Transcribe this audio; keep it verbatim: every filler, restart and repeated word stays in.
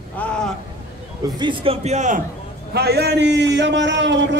A vice-campeã Rayane Amaral.